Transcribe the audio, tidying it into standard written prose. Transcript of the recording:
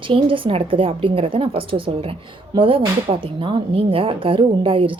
Changes நடக்குது அப்படிங்கிறத நான் ஃபஸ்ட்டு சொல்கிறேன். முதல் வந்து பார்த்திங்கன்னா, நீங்கள் கரு உண்டாயிருச்சு.